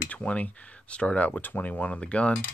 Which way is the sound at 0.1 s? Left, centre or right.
Left.